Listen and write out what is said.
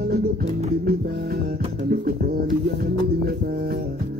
I go come deliver. I no go fall in your hand never.